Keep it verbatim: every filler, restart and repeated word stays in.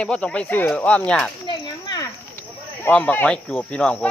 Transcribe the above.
บ่ต้องไปซื้ออ้อมยาก ได้หยังมา อ้อมบักหอยจูบพี่น้องผม